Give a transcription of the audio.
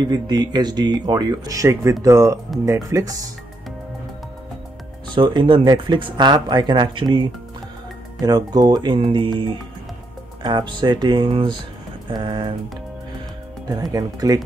With the HD audio, check with the Netflix. So in the Netflix app, I can actually, go in the app settings, and then I can click.